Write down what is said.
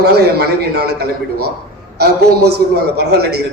என் மனைவி நானும் கிளம்பிடுவோம். போகும்போது சொல்லுவாங்க, பரவாயில்ல.